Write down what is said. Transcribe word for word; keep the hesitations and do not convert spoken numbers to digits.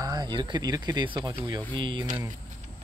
아, 이렇게 이렇게 돼 있어가지고 여기는.